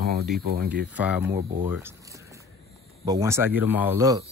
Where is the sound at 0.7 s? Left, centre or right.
Centre.